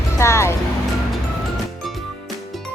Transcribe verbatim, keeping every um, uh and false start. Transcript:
ใช่